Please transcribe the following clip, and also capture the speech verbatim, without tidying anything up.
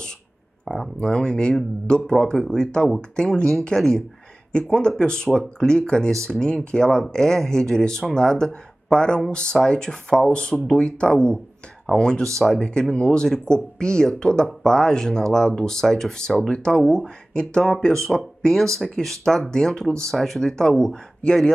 Tá? Não é um e-mail do próprio Itaú, que tem um link ali. E quando a pessoa clica nesse link, ela é redirecionada para um site falso do Itaú, onde o cybercriminoso ele copia toda a página lá do site oficial do Itaú, então a pessoa pensa que está dentro do site do Itaú, e ali